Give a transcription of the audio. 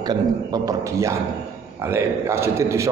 Bepergian. Ale maksudnya.